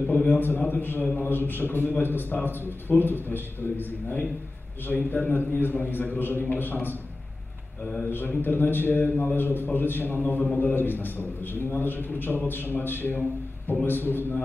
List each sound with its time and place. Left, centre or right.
0.1 s a man's voice: left
8.1 s a man's voice: left